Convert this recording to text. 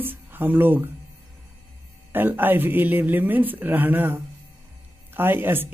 हम लोग। LIVE live, live means रहना। ISE।